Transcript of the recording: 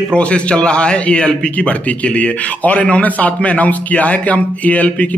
Process चल रहा है एएलपी की भर्ती के लिए। और इन्होंने साथ में अनाउंस किया है कि हम एएलपी की